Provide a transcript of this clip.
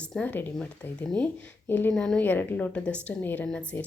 Ready ಮಾಡ್ತಾಯಿದ್ದೀನಿ. ಇಲ್ಲಿ ನಾನು 2 ಲೋಟದಷ್ಟು ನೀರನ್ನು ಸೇರಿಸಿ.